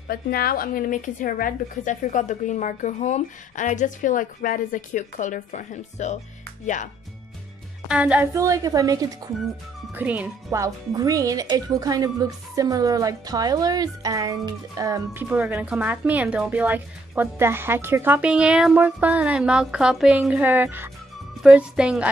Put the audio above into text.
But now I'm gonna make his hair red because I forgot the green marker home, and I just feel like red is a cute color for him, so yeah. And I feel like if I make it green, it will kind of look similar like Tyler's, and people are gonna come at me and they'll be like, what the heck, you're copying AMorefun. I'm not copying her. First thing